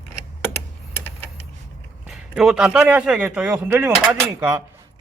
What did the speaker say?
요거 단단히 하셔야겠죠. 이거 흔들리면 빠지니까.